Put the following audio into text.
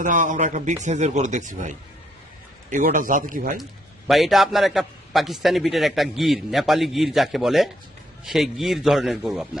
আমরা একটা বিগ সাইজের গরু দেখছি ভাই, এগোটা জাতে কি ভাই? ভাই এটা আপনার একটা পাকিস্তানি বিটের একটা গির, নেপালি গির যাকে বলে, সেই গির ধরনের গরু আপনার।